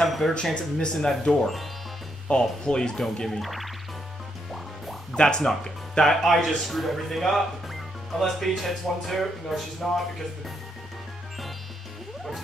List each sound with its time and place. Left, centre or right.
0.0 s speech: centre
0.6 s speech: centre
3.3 s speech: centre
5.1 s speech: centre